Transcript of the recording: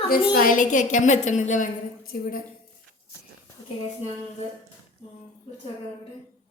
Guys, വായിലേക്ക് വെക്കാൻ പറ്റുന്നില്ല, ഭയങ്കര ചൂട്. ഓക്കെ ഗൈസ്, ഞാനത് കുറിച്ച് നോക്കാം നോക്കട്ടെ.